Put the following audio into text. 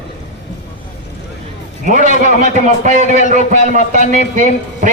మూడో బహుమతి 35,000 రూపాయల మొత్తాన్ని.